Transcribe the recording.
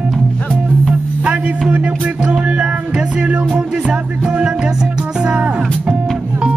Andifuni kwicula ngesilungu, ndiza kwicula ngesiXhosa.